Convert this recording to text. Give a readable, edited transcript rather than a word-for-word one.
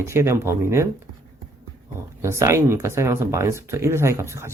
T에 대한 범위는 그냥 사인이니까 사인 항상 마이너스부터 1 사이 값을 가지고.